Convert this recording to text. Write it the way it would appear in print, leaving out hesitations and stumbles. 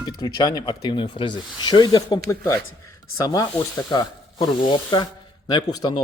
Підключанням активної фрези. Що йде в комплектації? Сама ось така коробка, на яку встановлено.